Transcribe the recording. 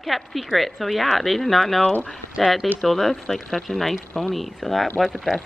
Kept secret. So yeah, they did not know that they sold us like such a nice pony. So that was the best